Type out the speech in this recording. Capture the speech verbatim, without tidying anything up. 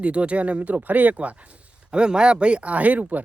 દીધો છે. અને મિત્રો, ફરી એકવાર હવે માયાભાઈ આહિર ઉપર.